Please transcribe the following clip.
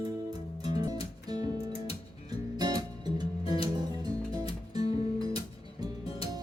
(no speech)